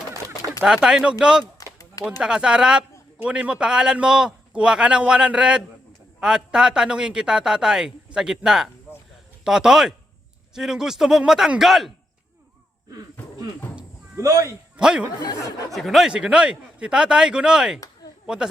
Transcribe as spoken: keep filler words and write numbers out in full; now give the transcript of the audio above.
Tatay Nognog, punta ka sa harap, kunin mo pangalan mo, kuha ka ng one hundred, at tatanungin kita, tatay, sa gitna. Tatay, sinong gusto mong matanggal? Gunoy! Ay, si Gunoy, si Gunoy, si Tatay Gunoy. Punta.